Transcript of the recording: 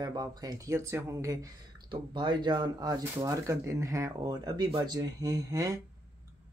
आप खैरियत से होंगे। तो भाईजान आज इतवार का दिन है और अभी बज रहे हैं।